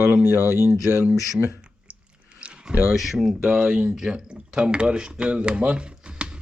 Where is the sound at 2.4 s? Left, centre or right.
Right.